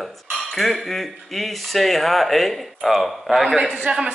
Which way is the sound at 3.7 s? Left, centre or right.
Right.